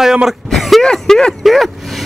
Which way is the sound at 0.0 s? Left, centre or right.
Centre.